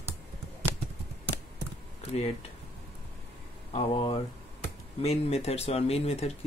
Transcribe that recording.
Create our main method. So our main method